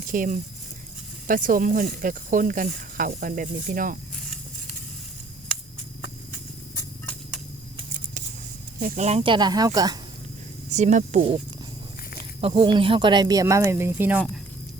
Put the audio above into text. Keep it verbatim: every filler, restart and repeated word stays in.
เค็ม ผสมกันกับคนกันเข้ากันแบบนี้พี่น้อง หลังจากนั้นเฮาก็ สิมาปลูก บักฮุงนี่เฮาก็ได้เบี้ยมาแบบนี้พี่น้อง